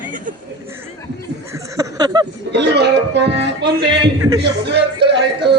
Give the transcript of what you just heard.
ಇಲ್ಲಿ ಬಾರಪ್ಪ. ಒಂದೇ. ಈಗ ಮದುವೆ ಅಂತೇಳಿ ಆಯ್ತಲ್ಲ.